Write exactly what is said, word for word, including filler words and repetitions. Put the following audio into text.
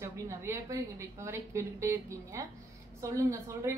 அப்படின்னு நிறைய பேர் எங்கிட்ட இப்போ வரைக்கும் கேட்டுக்கிட்டே இருக்கீங்க. சொல்லுங்க, சொல்றேன்.